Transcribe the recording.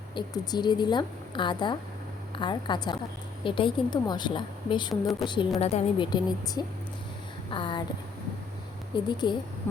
একটু জিরে দিলাম, আদা আর কাঁচা, এটাই কিন্তু মশলা। বেশ সুন্দর করে শিলনোড়াতে আমি বেটে নিচ্ছি। আর এদিকে।